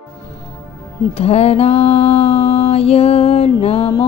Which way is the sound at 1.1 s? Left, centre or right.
Left.